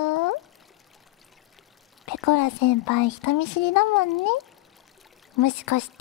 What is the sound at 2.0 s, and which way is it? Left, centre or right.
Speech, left.